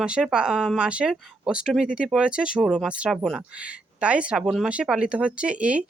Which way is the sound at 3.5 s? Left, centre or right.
Right.